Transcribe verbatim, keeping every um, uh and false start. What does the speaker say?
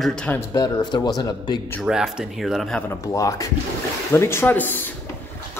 Hundred times better if there wasn't a big draft in here that I'm having to block. Let me try to